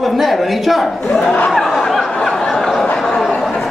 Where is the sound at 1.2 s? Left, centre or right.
Left.